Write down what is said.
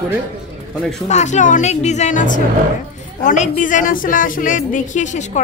করে অনেক সুন্দর। আসলে অনেক ডিজাইন আছে, অনেক ডিজাইন আসলে দেখিয়ে শেষ করা।